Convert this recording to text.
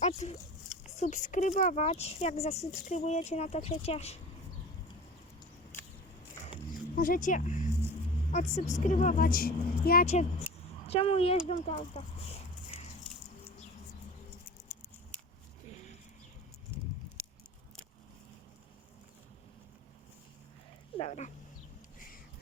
Odsubskrybować. Jak zasubskrybujecie, no to przecież możecie odsubskrybować. Ja cię... Czemu jeżdżą te auta? Dobra.